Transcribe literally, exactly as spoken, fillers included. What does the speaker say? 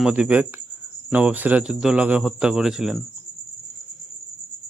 বেগ নবাব সিরাজউদ্দৌলাকে হত্যা করেছিলেন।